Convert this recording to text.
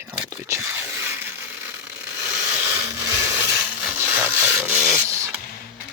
Olduğu için çıkartıyoruz.